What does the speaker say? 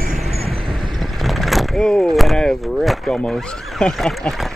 Oh, and I have wrecked almost.